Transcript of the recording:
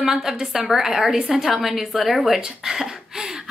The month of December, I already sent out my newsletter, which